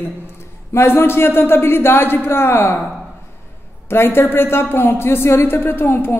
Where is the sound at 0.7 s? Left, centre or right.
Left.